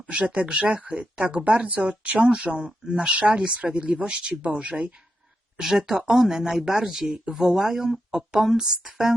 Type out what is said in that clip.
że te grzechy tak bardzo ciążą na szali sprawiedliwości Bożej, że to one najbardziej wołają o pomstwę.